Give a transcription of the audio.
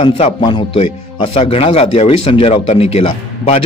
अपमान होतोय, असा घणाघात यावेळी संजय राऊतांनी केला.